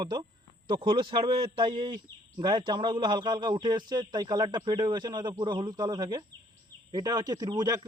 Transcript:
মতো। তো খোলস ছাড়বে, তাই এই গায়ের চামড়াগুলো হালকা হালকা উঠে এসছে, তাই কালারটা ফেড হয়ে গেছে, নয়তো পুরো হলুদ কালো থাকে। এটা হচ্ছে ত্রিভুজাকৃতি।